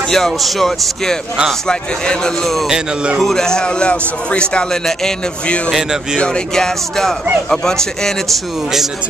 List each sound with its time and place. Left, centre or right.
0.1 s speech: centre; by 4.6 s left
5.7 s speech: centre
6.1 s speech: centre